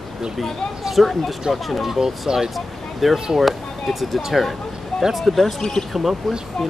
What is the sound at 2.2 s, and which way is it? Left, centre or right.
Speech, right.